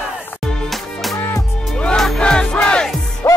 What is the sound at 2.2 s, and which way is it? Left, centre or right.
Battle cry, centre.